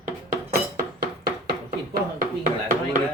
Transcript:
กินก็วิ่งหลายน้อย